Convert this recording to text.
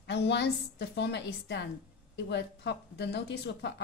And once the format is done, it will pop, the notice will pop.